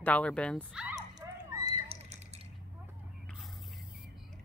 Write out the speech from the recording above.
Dollar bins.